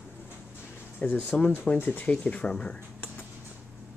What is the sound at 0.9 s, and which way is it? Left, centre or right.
Speech, left.